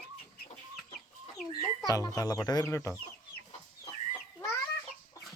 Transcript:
തള്ളപ്പട്ട വരുന്നുണ്ട് കേട്ടോ.